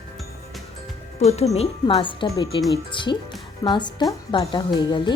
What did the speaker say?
প্রথমেই মাছটা বেটে নিচ্ছি। মাছটা বাটা হয়ে গেলে।